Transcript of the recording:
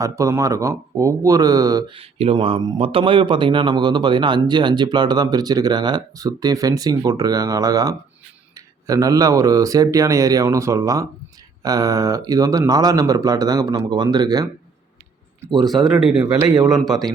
அற்புதமாக இருக்கும். ஒவ்வொரு இல்லை மொத்தமாகவே பார்த்திங்கன்னா நமக்கு வந்து பார்த்திங்கன்னா 5 5 பிளாட்டு தான் பிரிச்சிருக்கிறாங்க. சுற்றி ஃபென்சிங் போட்டிருக்காங்க அழகாக. நல்ல ஒரு சேஃப்டியான ஏரியாவுன்னு சொல்லலாம். இது வந்து 4ஆம் நம்பர் பிளாட்டு தாங்க இப்போ நமக்கு வந்திருக்கு. ஒரு சதுரடி விலை எவ்வளோன்னு பார்த்தீங்கன்னா.